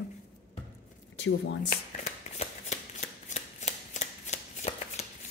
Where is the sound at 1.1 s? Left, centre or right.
Left.